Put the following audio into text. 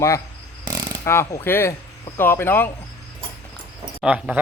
มา โอเค ประกอบไปน้อง อ่ะนะครับ